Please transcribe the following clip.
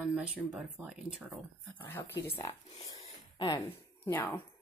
Mushroom, butterfly, and turtle. I thought, how cute is that? Now,